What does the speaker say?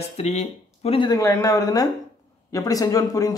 3. புரிஞ்சுதுங்களா என்ன வருதுன்னு? எப்படி செஞ்சோன்னு புரிஞ்சு?